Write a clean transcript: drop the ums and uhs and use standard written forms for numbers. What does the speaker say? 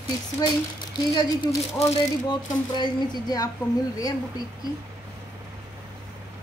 Fix भाई, ठीक है जी, क्योंकि ऑलरेडी बहुत कम प्राइस में चीज़ें आपको मिल रही हैं बुटीक की।